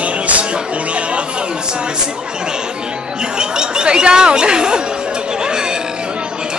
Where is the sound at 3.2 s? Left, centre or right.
Right.